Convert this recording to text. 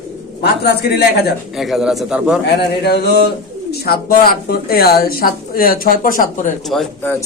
মাত্র আজকে নিলে 1000। 1000। আচ্ছা, তারপর? হ্যাঁ, এটা হলো 7 পর 8 পর, 7, 6 পর 7 পরের। 6।